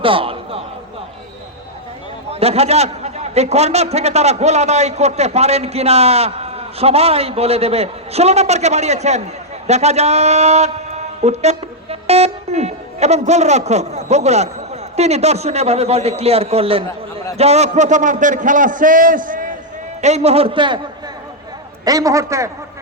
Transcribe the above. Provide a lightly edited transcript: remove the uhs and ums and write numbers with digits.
দল। দেখা যাক এই কর্নার থেকে তারা গোল আদায় করতে পারেন কিনা, সময় বলে দেবে। 16 নম্বরকে বাড়িয়েছেন, দেখা যাক, এবং গোলরক্ষক বগুড়া তিনি দর্শনীয় ভাবে বলটি ক্লিয়ার করলেন। যাই হোক, প্রথমার্ধের খেলা শেষ। এই মুহূর্তে।